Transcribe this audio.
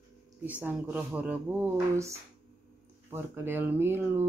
Pisang groho rebus, perkedel milu.